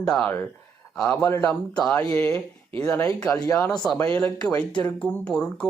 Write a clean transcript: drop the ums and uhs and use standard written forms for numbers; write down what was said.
அவளிடம், தாயே, இதனை கல்யாண சமையலுக்கு வைத்திருக்கும் பொருட்கள்.